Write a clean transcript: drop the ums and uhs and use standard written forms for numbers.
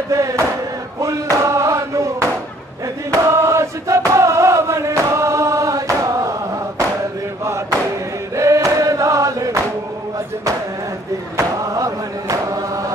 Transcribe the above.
दे फुल्लां नूं एदी लाश ते पावन आया। करवा तेरे लाल नूं अज मेहंदी लावण।